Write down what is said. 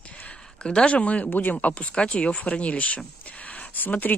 Когда же мы будем опускать ее в хранилище? Смотрите.